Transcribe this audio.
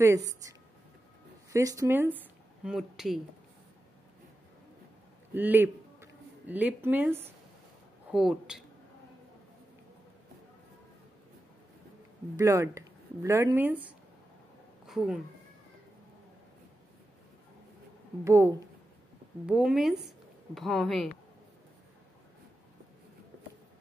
Fist. Fist means मुट्ठी। Lip. Lip means होठ। Blood. Blood means खून। बो। बो मीन्स भौहें।